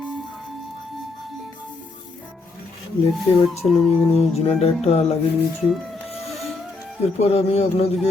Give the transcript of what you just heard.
দেখতে পাচ্ছেন আমি এখানে জেনার ডায়োডটা লাগিয়ে নিয়েছি। এরপর আমি আপনাদেরকে